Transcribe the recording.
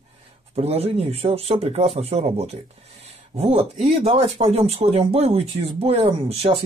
В приложении все прекрасно, все работает. Вот, и давайте пойдем сходим в бой, выйти из боя. Сейчас.